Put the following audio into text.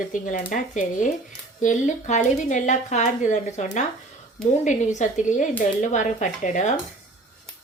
எடுத்தீங்களா சரி. எள்ளு கழுவி நல்லா காஞ்சதுன்னு சொன்னால் 3 நிமிஷத்துலேயே இந்த எள்ளு வறுபட்டுடும்.